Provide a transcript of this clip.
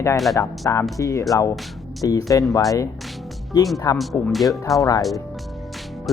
ได้ระดับตามที่เราตีเส้นไว้ ยิ่งทำปุ่มเยอะเท่าไหร่